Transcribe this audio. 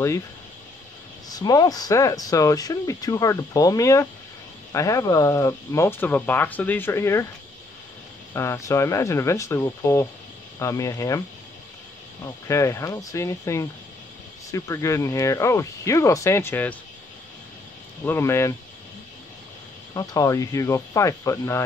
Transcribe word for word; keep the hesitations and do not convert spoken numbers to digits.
Believe. Small set, so it shouldn't be too hard to pull Mia. I have a most of a box of these right here. Uh, so I imagine eventually we'll pull uh, Mia Hamm. Okay, I don't see anything super good in here. Oh, Hugo Sanchez. Little man. How tall are you, Hugo? Five foot nine.